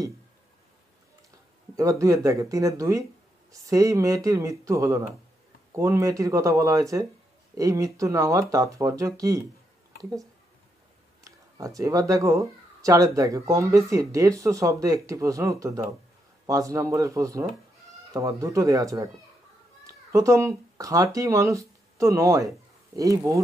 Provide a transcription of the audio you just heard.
এবার দুইয়ের দাগে, তিনের দুই, সেই মেয়েটির মৃত্যু হলো না, কোন মেয়েটির কথা বলা হয়েছে? এই মৃত্যু না হওয়ার তাৎপর্য কি? ঠিক আছে। আচ্ছা, এবার দেখো চারের দাগে, কম বেশি 150 শব্দে একটি প্রশ্নের উত্তর দাও। 5 নম্বরের প্রশ্ন তোমার দুটো দেওয়া আছে। দেখো, প্রথম, খাঁটি মানুষ তো নয়, এই বহু।